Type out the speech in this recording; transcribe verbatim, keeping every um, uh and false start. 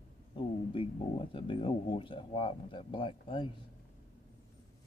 Oh, big boy. That's a big old horse, that white one with that black face.